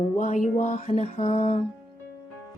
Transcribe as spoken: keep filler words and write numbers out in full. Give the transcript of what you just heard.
ವಾಯುವಾಹನಃ.